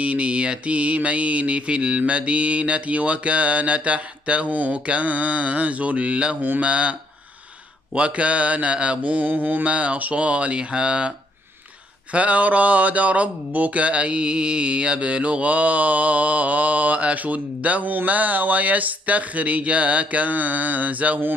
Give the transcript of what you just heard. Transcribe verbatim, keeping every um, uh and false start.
يتيمين في المدينة وكان تحته كنز لهما وكان أبوهما صالحا فأراد ربك أن يبلغا أشدهما ويستخرجا كنزهما.